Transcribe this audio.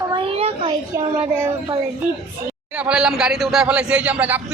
কয় কি আমাদের বলে দিচ্ছি। ফেলাইলাম, গাড়িতে উঠায় ফেলাইছি। এই যে আমরা।